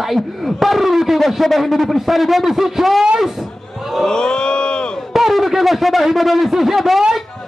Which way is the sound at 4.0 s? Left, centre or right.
Centre.